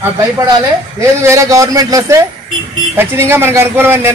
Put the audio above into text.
భయపడాలి. లేదు వేరే గవర్నమెంట్లు వస్తే ఖచ్చితంగా మనకు అనుకూలమైన.